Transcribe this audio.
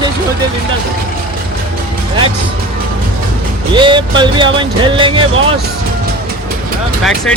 होते बिंदास. ये पल भी अपन झेल लेंगे boss. Back side.